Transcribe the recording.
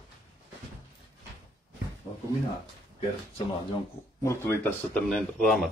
Voinko minä sanoa jonkun? Mulla tuli tässä tämmöinen.